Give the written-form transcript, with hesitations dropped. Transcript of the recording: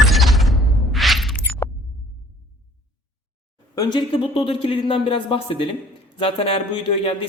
Öncelikle bootloader kilidinden biraz bahsedelim. Zaten eğer bu videoya geldiyse